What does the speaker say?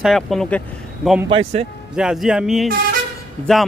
চাই আপোনালোকে গম পাইছে যে আজি আমি যাম।